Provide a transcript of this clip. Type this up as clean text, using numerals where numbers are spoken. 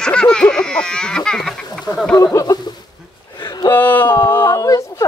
Oh, that was